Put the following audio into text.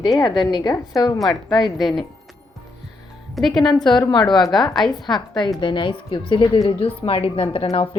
ಅದನ್ನೀಗ serve ಮಾಡ್ತಾ ಇದ್ದೇನೆ. ಇದಕ್ಕೆ ನಾನು ಸರ್ವ್ ಮಾಡುವಾಗ ಐಸ್ ಹಾಕ್ತಾ ಇದ್ದೇನೆ, ಐಸ್ ಕ್ಯೂಬ್ಸ್. ಇಲ್ಲದಿದ್ದರೆ ಜ್ಯೂಸ್ ಮಾಡಿದ ನಂತರ ನಾವು.